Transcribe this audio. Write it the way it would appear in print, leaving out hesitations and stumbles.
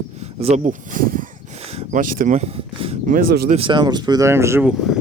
Забув. Бачите, ми завжди все вам розповідаємо вживу.